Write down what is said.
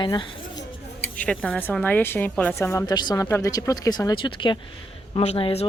Fajne. Świetne one są na jesień, polecam Wam też, są naprawdę cieplutkie, są leciutkie. Można je złożyć.